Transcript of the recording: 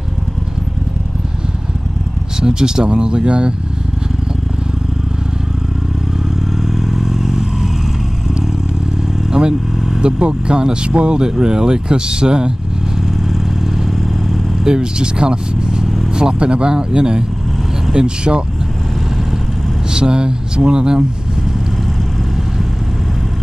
So just have another go. I mean, the bug kind of spoiled it really, because it was just kind of flapping about, you know, in shot. So it's one of them.